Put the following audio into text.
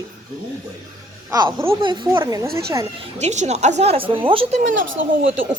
Грубой. А, в грубій формі, ну звичайно. Дівчино, а зараз ви можете мене обслуговувати у